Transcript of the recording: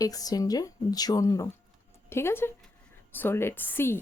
এক্সচেঞ্জের জন্য, ঠিক আছে? So let's see.